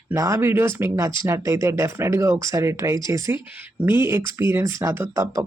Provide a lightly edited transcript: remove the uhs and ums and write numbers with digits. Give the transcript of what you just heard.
నా వీడియోస్ మీకు నచ్చినట్టయితే డెఫినెట్గా ఒకసారి ట్రై చేసి మీ ఎక్స్పీరియన్స్ నాతో తప్పకుండా.